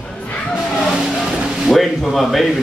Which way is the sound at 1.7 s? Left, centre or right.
Centre.